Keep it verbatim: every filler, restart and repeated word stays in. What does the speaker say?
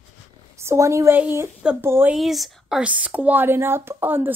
So anyway, the boys are squatting up on the